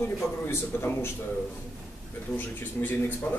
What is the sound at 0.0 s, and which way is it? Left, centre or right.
A man's voice, left.